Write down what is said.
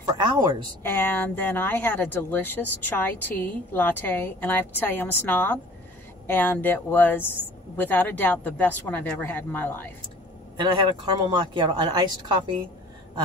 For hours. And then I had a delicious chai tea latte, and I have to tell you, I'm a snob, and it was, without a doubt, the best one I've ever had in my life. And I had a caramel macchiato, an iced coffee.